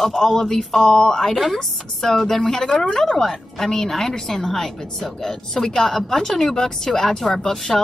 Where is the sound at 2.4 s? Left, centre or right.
Left.